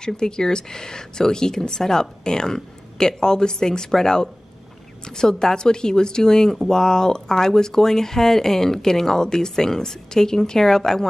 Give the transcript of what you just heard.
Figures so he can set up and get all these things spread out. So that's what he was doing while I was going ahead and getting all of these things taken care of. I